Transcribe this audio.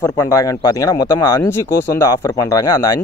Offer பண்ணுறாங்கன்னு பார்த்தீங்கன்னா மொத்தமாக 5 கோர்ஸ் வந்து ஆஃபர் பண்ணுறாங்க. அந்த